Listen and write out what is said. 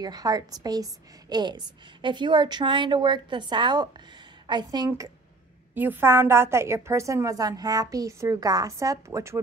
Your heart space is. If you are trying to work this out, I think you found out that your person was unhappy through gossip, which would